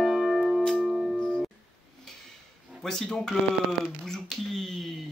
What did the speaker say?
Voici donc le bouzouki.